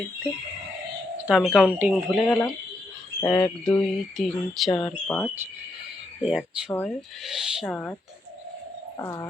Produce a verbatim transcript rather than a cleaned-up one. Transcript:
দেখতে। তো আমি কাউন্টিং ভুলে গেলাম। এক, দুই, তিন, চার, পাঁচ, এক, ছয়, সাত, আট।